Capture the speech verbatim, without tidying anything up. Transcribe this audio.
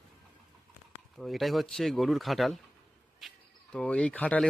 তো এটাই হচ্ছে গরুর খাটাল। তো এই খাটালে।